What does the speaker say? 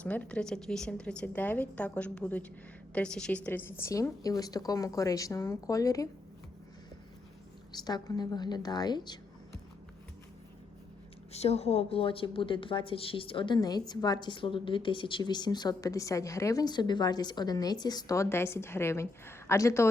Розмір 38-39, також будуть 36-37 і ось в такому коричневому кольорі. Ось так вони виглядають. Всього в лоті буде 26 одиниць, вартість лоту 2850 гривень, собівартість одиниці 110 гривень. А для того,